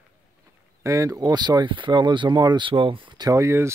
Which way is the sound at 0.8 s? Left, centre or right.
Right.